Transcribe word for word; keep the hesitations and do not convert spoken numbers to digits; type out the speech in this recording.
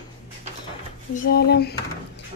Взяли.